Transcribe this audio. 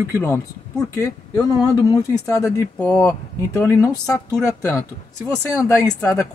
Quilômetros, porque eu não ando muito em estrada de pó, então ele não satura tanto. Se você andar em estrada